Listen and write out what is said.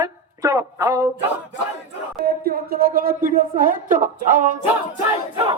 জবাব দাও। একটি হচ্ছে না কেন? বিডিও সাহেব, জবাব দাও।